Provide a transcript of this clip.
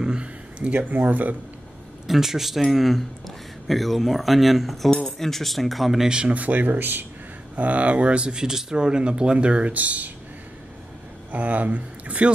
You get more of a interesting, maybe a little more onion, a little interesting combination of flavors. Whereas if you just throw it in the blender, it feels